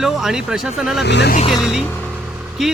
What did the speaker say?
आणि प्रशासनाला विनंती केलेली की.